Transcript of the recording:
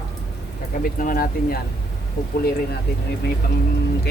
Kakabit naman natin yan. Pupulirin natin. May pang.